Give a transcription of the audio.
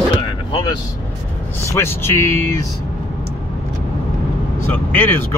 And hummus, Swiss cheese. So it is going.